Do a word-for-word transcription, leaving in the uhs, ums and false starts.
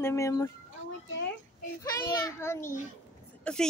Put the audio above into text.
Mi amor. Over there is honey. Sí.